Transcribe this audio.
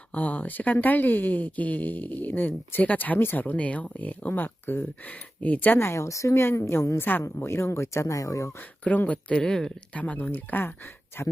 시간 달리기는 제가 잠이 잘 오네요. 예, 음악 있잖아요. 수면 영상 뭐 이런 거 있잖아요. 그런 것들을 담아 놓으니까 잠.